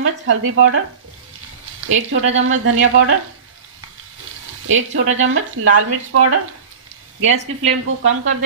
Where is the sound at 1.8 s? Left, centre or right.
Right.